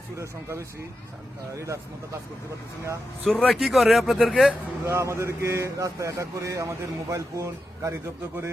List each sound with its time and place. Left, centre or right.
0.2 s a man's voice: right
3.2 s speech: centre
3.5 s speech: centre
4.9 s a man's voice: right